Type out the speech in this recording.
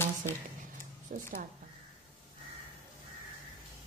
சேர்த்து. So start பண்ணலாம்.